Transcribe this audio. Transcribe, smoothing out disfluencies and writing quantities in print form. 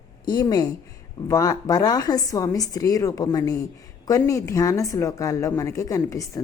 ఈమె వరాహస్వామి స్త్రీ రూపమని కొన్ని ధ్యాన శ్లోకాల్లో మనకి కనిపిస్తుంది.